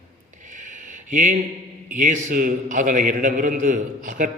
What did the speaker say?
ஏன் இயேசு அதனை என்னிடமிருந்து அகற்ற?